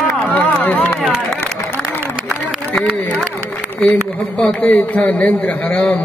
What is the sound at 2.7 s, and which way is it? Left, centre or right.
A man's voice, left.